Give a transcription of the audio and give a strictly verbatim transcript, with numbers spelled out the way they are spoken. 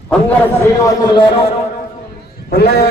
అంగర శ్రీనివాసులు గారు, పుల్లయ్య.